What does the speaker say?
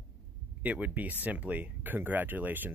It would be simply congratulations.